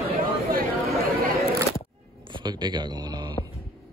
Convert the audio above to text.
Fuck they got going on.